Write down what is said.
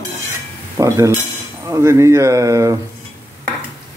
பார்த்துடலாம். அது நீங்கள்.